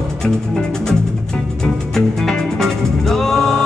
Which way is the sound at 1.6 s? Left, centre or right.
Centre.